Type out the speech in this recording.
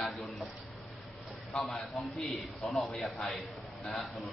ยนต์ เข้ามาท้องที่สน.พญาไทนะฮะถนน